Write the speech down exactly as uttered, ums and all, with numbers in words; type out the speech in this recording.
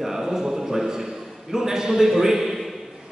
I always wanted to try this here. You know National Day Parade?